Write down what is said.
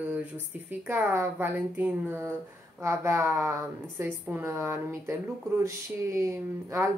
justifica, Valentin avea să-i spună anumite lucruri și